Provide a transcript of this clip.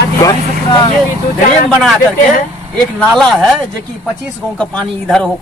Drain बना करके एक नाला है जो कि 25 गांव का पानी इधर हो।